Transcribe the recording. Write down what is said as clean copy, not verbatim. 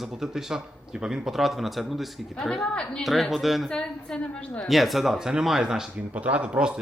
Заплатити і все. Типа він потратив на це, ну, десь скільки? Та ні, ні, 3 години. Це не важливо. Ні, це да, це не має значення, він потратив. Просто.